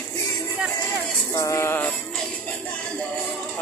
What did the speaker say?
At